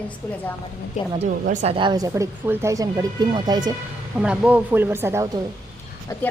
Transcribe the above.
સ્કૂલે જવા માટે. અત્યારમાં જો વરસાદ આવે છે, ઘડીક ફૂલ થાય છે ને ઘડીક ધીમો થાય છે. હમણાં બહુ ફૂલ વરસાદ આવતો હોય અત્યારે.